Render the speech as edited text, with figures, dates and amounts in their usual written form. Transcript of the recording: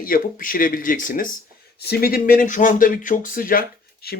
Yapıp pişirebileceksiniz. Simidim benim şu anda çok sıcak. Şimdi